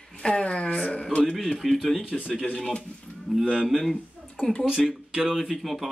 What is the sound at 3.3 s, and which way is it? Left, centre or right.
Speech, centre.